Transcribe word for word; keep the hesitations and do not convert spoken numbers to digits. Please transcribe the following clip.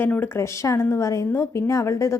എന്നോട് ക്രഷാണെന്ന് പറയുന്നു. പിന്നെ അവളുടെ.